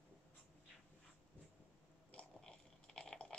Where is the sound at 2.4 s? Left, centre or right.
Centre.